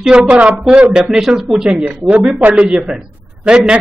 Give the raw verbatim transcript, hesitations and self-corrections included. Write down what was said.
के ऊपर आपको डेफिनेशंस पूछेंगे, वो भी पढ़ लीजिए friends, right. Next.